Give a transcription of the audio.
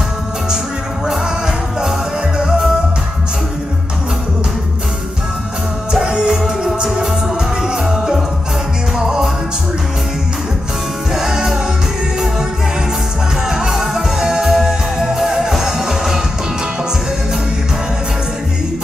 Treat him right, Lord, and oh, treat him good. Take a tip from me, don't hang him on a tree. Never give against another man. 'Cause every man has an equal.